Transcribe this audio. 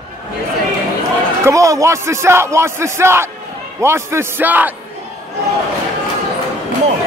Come on, watch the shot, watch the shot, watch the shot. Come on.